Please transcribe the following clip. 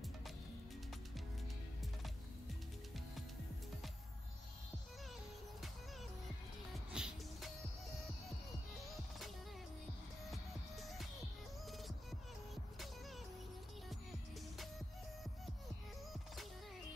(no speech)